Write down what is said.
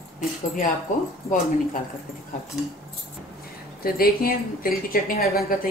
मैं इसको भी आपको बाउल में निकाल करके दिखाती हूँ। तो देखिए तिल की चटनी हमारे बनकर।